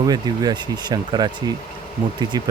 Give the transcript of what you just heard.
भव्य दिव्य अशी शंकराची मूर्तीची.